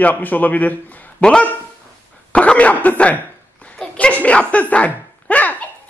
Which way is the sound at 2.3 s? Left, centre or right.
Centre.